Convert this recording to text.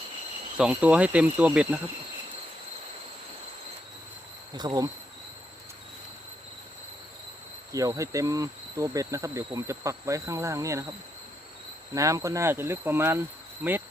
สองตัวให้เต็มตัวเบ็ดนะครับ นี่ครับผม เกี่ยวให้เต็มตัวเบ็ดนะครับ เดี๋ยวผมจะปักไว้ข้างล่างเนี่ยนะครับ น้ำก็น่าจะลึกประมาณเมตร